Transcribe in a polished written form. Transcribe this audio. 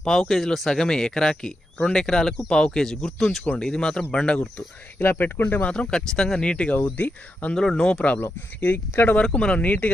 పావు కేజీలో సగమే ఎకరాకి, 2 ఎకరాలకు పావు కేజీ గుర్తుంచుకోండి. ఇది మాత్రం బండ గుర్తు. ఇలా పెట్టుకుంటే మాత్రం ఖచ్చితంగా నీట్గా అవుద్ది, అందులో నో ప్రాబ్లం. ఇక్కడ వరకు మనం నీట్గా.